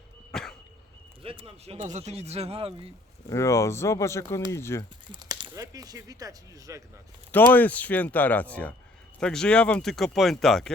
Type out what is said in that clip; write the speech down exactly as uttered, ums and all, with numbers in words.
Żegnam się. No za tymi drzewami. Jo, zobacz, jak on idzie. Lepiej się witać niż żegnać. To jest święta racja. Także ja wam tylko powiem tak.